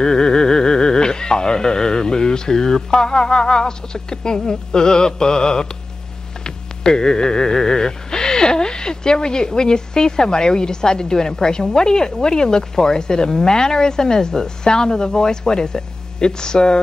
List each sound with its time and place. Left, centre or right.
0.0 s speech: left